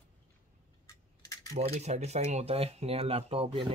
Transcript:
बहुत ही सेटिस्फाइंग होता है नया लैपटॉप या।